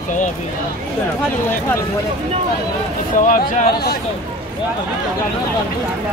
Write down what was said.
هذا الولد. الثواب جاء.